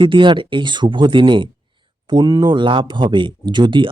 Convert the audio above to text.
তৃতীয়ার এই শুভ দিনে পুণ্য লাভ হবে যদি।